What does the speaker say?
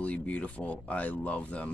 Beautiful. I love them.